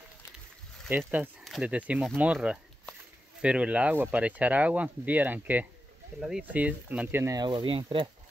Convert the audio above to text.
Estas les decimos morras, pero el agua, para echar agua, vieran que heladita. Sí mantiene agua bien fresca.